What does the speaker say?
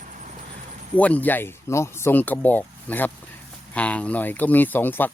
อ้วนใหญ่เนาะทรงกระบอกนะครับ ห่างหน่อยก็มีสองฝัก